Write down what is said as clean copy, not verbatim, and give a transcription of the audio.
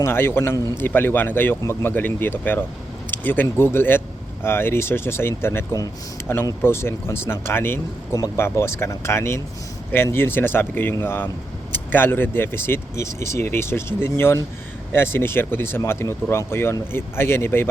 Nga, ayoko nang ipaliwanag, ayoko magmagaling dito, pero you can Google it, i-research nyo sa internet kung anong pros and cons ng kanin, kung magbabawas ka ng kanin. And yun, sinasabi ko yung calorie deficit is i-research nyo din yun. Kaya sinishare ko din sa mga tinuturuan ko yon. Again, iba-iba.